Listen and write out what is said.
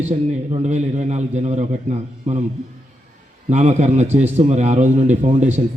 2024 జనవరి 1న మనం నామకరణ చేస్తూ మరి ఆ రోజు నుండి ఫౌండేషన్.